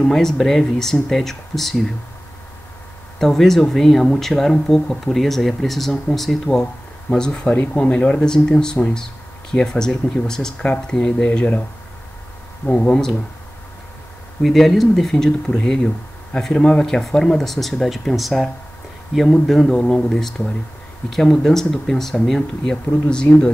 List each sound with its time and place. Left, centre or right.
0.0 s speech: centre
3.2 s speech: centre; by 11.6 s left
12.6 s speech: centre
14.4 s speech: centre